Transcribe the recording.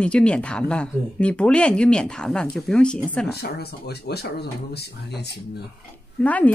你就免谈了。对，你不练你就免谈了，你就不用寻思了。我小时候怎么那么喜欢练琴呢？那你。